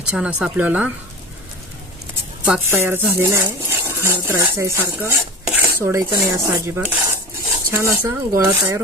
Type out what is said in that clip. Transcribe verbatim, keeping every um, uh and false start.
छान असा आपल्याला पाक तयार झालेला आहे. हलवत राहायचं आहे सारखं, सोडायचं नाही असं अजिबात. छान असा गोळा तयार.